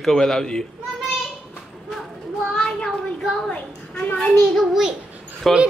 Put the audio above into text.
Go without you. Mummy, why are we going? And I need a wee. Come on.